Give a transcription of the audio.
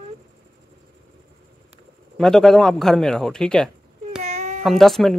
मैं तो कहता हूँ आप घर में रहो, ठीक है? हम 10 मिनट।